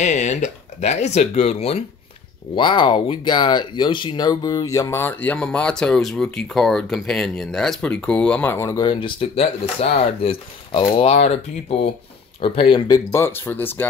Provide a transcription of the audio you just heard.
And that is a good one. Wow, we got Yoshinobu Yamamoto's rookie card companion. That's pretty cool. I might want to go ahead and just stick that to the side. There's a lot of people are paying big bucks for this guy.